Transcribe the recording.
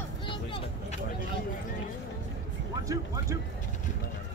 1 2 1 2.